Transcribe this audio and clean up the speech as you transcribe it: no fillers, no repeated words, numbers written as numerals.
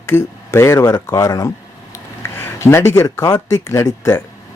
பெயர் வர காரணம் நடிகர் கார்த்திக் நடித்த.